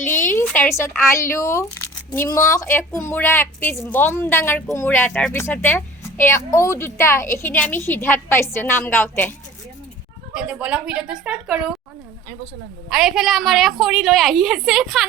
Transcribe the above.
দালি, তাৰপিছত আলু, নিমখ, এই কোমোৰা এক পিচ, বম ডাঙৰ কোমোৰা, তাৰপিছতে এয়া ঔ দুটা। এইখিনি আমি সিধাত পাইছোঁ নাম গাওঁতে। তেন্তে বলক, ভিডিঅ'টো ষ্টাৰ্ট কৰোঁ। আৰু এইফালে আমাৰ এই খৰি লৈ আহি আছে। খানা।